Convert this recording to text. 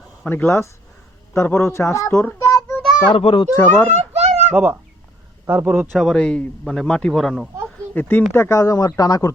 মানে গ্লাস, তারপরে হচ্ছে আস্তর, তারপরে হচ্ছে আবার বাবা, তারপর হচ্ছে আবার এই মানে মাটি ভরানো। এই তিনটা কাজ আমার টানা করতে।